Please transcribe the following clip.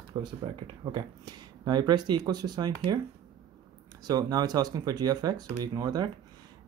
Close the bracket. Okay, now you press the equals to sign here. So now it's asking for g of x, so we ignore that.